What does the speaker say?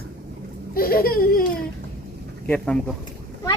Kaya tam ko.